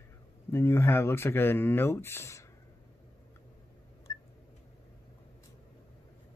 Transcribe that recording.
Then you have, looks like a notes.